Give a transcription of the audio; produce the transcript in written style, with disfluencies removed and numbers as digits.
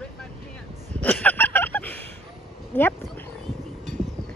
Yep.